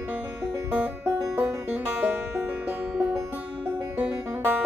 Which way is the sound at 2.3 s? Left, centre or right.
Right.